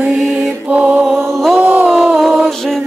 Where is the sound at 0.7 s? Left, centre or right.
Right.